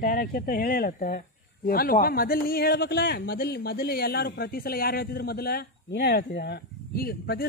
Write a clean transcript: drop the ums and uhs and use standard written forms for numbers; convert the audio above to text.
Tyre ಹಾಕ್ಸತ್ತ ಹೇಳಿಲ್ಲತ್ತ. ಅಲ್ಲಪ್ಪ, ಮೊದಲ್ ನೀ ಹೇಳ್ಬೇಕಲ್ಲ. ಮೊದಲ್ ಎಲ್ಲಾರು ಪ್ರತಿ ಸಲ ಯಾರು ಹೇಳ್ತಿದ್ರು ಮೊದಲ? ನೀನೇ ಹೇಳ್ತಿದ್ದ. ಈಗ ಪ್ರತಿ.